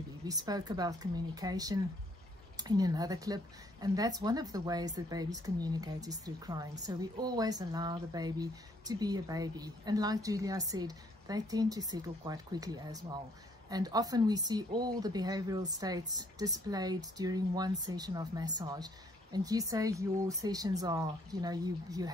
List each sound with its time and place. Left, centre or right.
0.3 s speech: centre